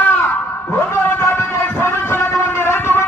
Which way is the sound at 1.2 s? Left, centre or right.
Left.